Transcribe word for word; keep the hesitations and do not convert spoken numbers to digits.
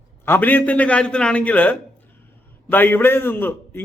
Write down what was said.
അഭിനയത്തിന്റെ കാര്യത്തിലാണെങ്കിൽ ദാ ഇവിടെ നിന്ന്.